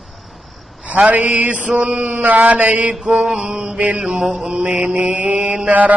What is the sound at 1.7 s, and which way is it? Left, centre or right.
Mantra, right.